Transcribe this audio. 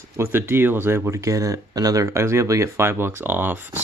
With the deal, I was able to get it another. I was able to get $5 off.